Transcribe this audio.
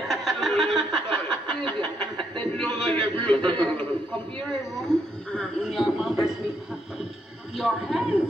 Silvia, the picture in the computer room in your mom. That's me. Your hands.